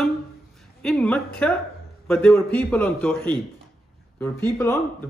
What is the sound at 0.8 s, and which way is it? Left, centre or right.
A man's voice, centre.